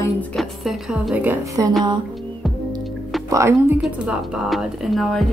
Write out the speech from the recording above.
Lines get thicker, they get thinner, but I don't think it's that bad. And now I